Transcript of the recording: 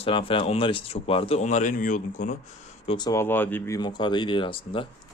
Falan falan, onlar işte çok vardı. Onlar benim iyi olduğum konu. Yoksa vallahi diye bir o kadar da iyi değil aslında.